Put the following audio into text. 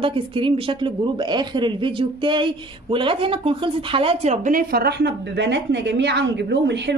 Screen بشكل group آخر الفيديو بتاعي. ولغاية هنا تكون خلصت حلقتي. ربنا يفرحنا ببناتنا جميعا ونجيب لهم الحلو.